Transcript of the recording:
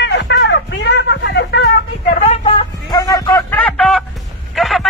El Estado, pidamos al Estado que intervenga en el contrato que se